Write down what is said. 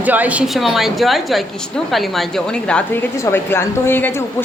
জয় শিবশ্যামা মায়ের জয়, জয় কৃষ্ণ কালী মায়ের জয়। অনেক রাত হয়ে গেছে, সবাই ক্লান্ত হয়ে গেছে। উপোস।